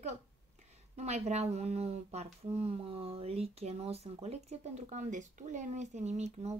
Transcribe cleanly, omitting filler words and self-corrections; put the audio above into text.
Că nu mai vreau un parfum lichenos în colecție pentru că am destule, nu este nimic nou.